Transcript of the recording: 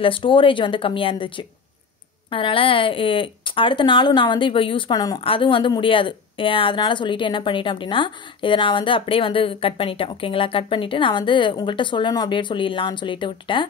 இல்லை ஸ்டோரேஜ் வந்து கம்மியாக இருந்துச்சு. அதனால் அடுத்த நாளும் நான் வந்து இப்போ யூஸ் பண்ணணும், அதுவும் வந்து முடியாது. அதனால் சொல்லிவிட்டு என்ன பண்ணிட்டேன் அப்படின்னா இதை நான் வந்து அப்படியே வந்து கட் பண்ணிட்டேன். ஓகேங்களா? கட் பண்ணிவிட்டு நான் வந்து உங்கள்கிட்ட சொல்லணும் அப்படியே சொல்லிடலான்னு சொல்லிட்டு விட்டுட்டேன்.